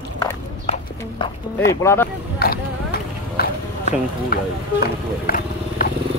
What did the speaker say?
哎，不拉的，称呼而已，称呼而已。